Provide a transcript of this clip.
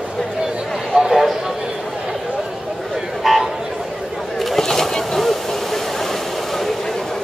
A posto.